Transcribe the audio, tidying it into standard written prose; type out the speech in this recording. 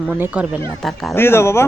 মনে করবেন না, তার কারণ দিয়ে দাও বাবা।